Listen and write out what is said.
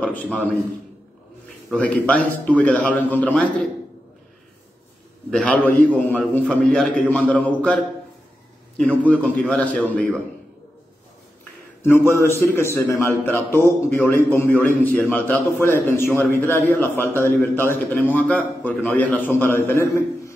Aproximadamente. Los equipajes tuve que dejarlo en Contramaestre, dejarlo allí con algún familiar que ellos mandaron a buscar y no pude continuar hacia donde iba. No puedo decir que se me maltrató con violencia. El maltrato fue la detención arbitraria, la falta de libertades que tenemos acá, porque no había razón para detenerme.